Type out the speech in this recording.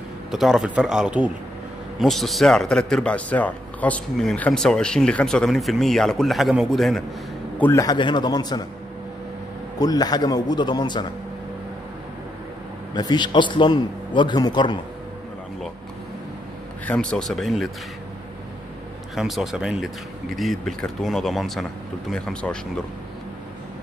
انت تعرف الفرق على طول، نص السعر، تلات ارباع السعر، خصم من 25 ل 85% على كل حاجة موجودة هنا. كل حاجة هنا ضمان سنة، كل حاجة موجودة ضمان سنة، مفيش أصلا وجه مقارنة. العملاق 75 لتر، 75 لتر جديد بالكرتونه، ضمان سنة، 325 درهم.